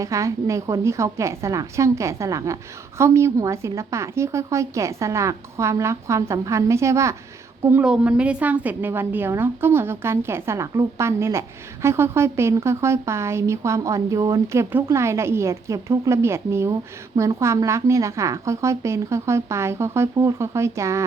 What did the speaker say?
คะ ในคนที่เขาแกะสลักช่างแกะสลักอ่ะเขามีหัวศิลปะที่ค่อยๆ แกะสลักความรักความสัมพันธ์ไม่ใช่ว่ากรุงโรมมันไม่ได้สร้างเสร็จในวันเดียวเนาะก็เหมือนกับการแกะสลักรูปปั้นนี่แหละ ให้ค่อยๆเป็น ค่อยๆไป มีความอ่อนโยน เก็บทุกรายละเอียด เก็บทุกระเบียดนิ้ว เหมือนความรักนี่แหละค่ะ ค่อยๆเป็น ค่อยๆไป ค่อยๆพูด ค่อยๆจา